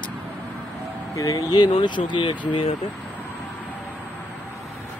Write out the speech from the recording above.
ये देखें, ये इन्होंने शो के लिए रखी हुई है यहाँ पे।